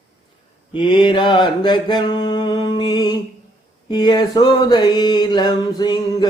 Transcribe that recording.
ஏரார்ந்த கன்னி யசோதை இளம் சிங்கம்.